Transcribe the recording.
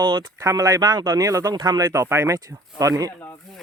ทำอะไรบ้างตอนนี้เราต้องทำอะไรต่อไปไหมตอนนี้ รอพี่